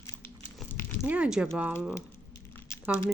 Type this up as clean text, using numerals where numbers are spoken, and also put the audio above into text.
Ne acaba bu? Tahmin.